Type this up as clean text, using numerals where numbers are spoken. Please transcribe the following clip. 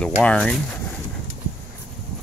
The wiring.